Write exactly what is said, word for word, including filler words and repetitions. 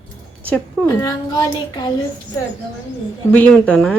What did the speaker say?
చెప్పు. రంగోలీ కలుస్తుంది. బియ్యంతోనా?